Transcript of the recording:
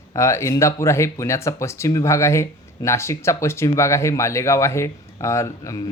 इंदापूर आहे, पुण्याचा पश्चिमी भाग आहे, नाशिकचा पश्चिमी भाग आहे, मालेगाव आहे.